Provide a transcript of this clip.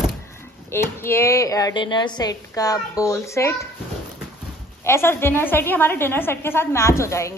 एक ये dinner set का बोल सेट, ऐसा डिनर सेट ही हमारे डिनर सेट के साथ मैच हो जाएंगे।